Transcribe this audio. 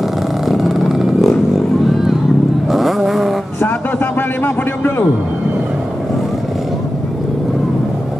1 sampai 5 podium dulu.